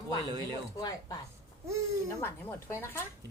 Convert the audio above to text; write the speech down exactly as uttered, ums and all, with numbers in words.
ถ้วยเลยเร็ว ถ้วยไป กินน้ำหวานให้หมดถ้วยนะคะ